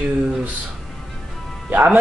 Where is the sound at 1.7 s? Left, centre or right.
Right.